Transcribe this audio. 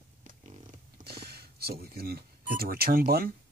So we can hit the return button.